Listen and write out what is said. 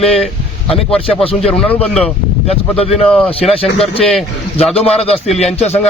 अनेक वर्षापासूनचे ऋणानुबंध, त्याच पद्धतीनं सीनाशंकरचे जाधव महाराज असतील, यांच्या संघ.